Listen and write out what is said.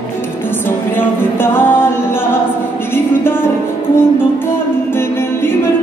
Que está sombreado de talas y disfrutar cuando canten en libertad.